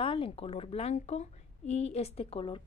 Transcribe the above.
En color blanco y este color.